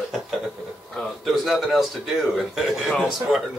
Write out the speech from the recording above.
There was nothing else to do in this foreign.